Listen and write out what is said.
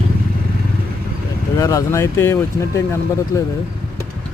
పెద్దగా రజన అయితే వచ్చినట్టు ఏం కనబడట్లేదు.